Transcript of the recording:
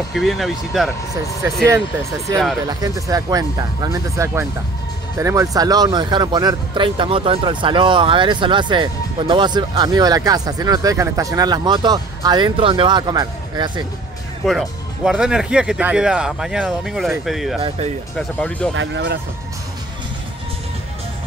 Que vienen a visitar. Se siente, claro. La gente se da cuenta, realmente se da cuenta. Tenemos el salón, nos dejaron poner 30 motos dentro del salón. A ver, eso lo hace cuando vos sos amigo de la casa, si no, no te dejan estacionar las motos adentro donde vas a comer. Es así. Bueno, guarda energía que te queda mañana domingo la despedida. La despedida. Gracias, Pablito. Dale, un abrazo.